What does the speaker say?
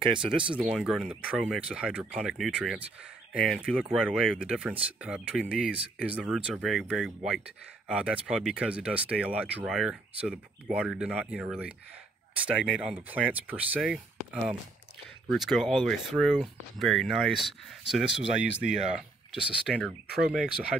Okay, so this is the one grown in the ProMix with hydroponic nutrients. And if you look right away, the difference between these is the roots are very, very white. That's probably because it does stay a lot drier, so the water did not, you know, really stagnate on the plants per se. Roots go all the way through, very nice. So this was, I used the just a standard ProMix with